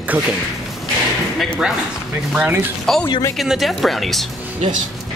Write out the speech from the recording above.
Cooking? Making brownies. Making brownies? Oh, you're making the death brownies. Yes.